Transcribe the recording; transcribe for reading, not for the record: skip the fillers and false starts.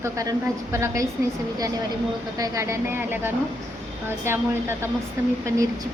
कारण भाजीपाला काहीच नाही 26 जानेवारीमुळं का काही गाड्या नाही आल्या कानू. त्यामुळे तर आता मस्त मी पनीरची.